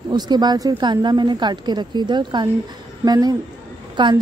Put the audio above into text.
उसके बाद फिर कांदा मैंने काट के रखी इधर। मैंने कांदे।